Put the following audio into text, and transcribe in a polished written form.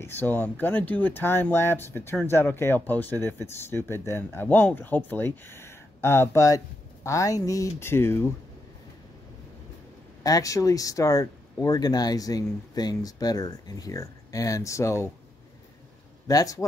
So I'm going to do a time lapse. If it turns out okay, I'll post it. If it's stupid, then I won't, hopefully. But I need to actually start organizing things better in here. And so that's what